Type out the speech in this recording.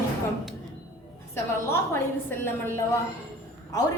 ஸல்லல்லாஹு அலைஹி வஸல்லம் அல்லவா? அவர்.